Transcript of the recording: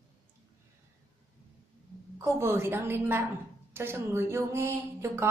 Cover thì đăng lên mạng, chơi cho người yêu nghe nếu có.